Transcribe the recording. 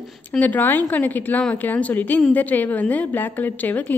அந்த ட்ராயிங்க்கான கிட்லாம் வைக்கலாம்னு சொல்லிட்டு இந்த ட்ரேவை வந்து பிளாக் கலர் ட்ரேவை க்ளீன்.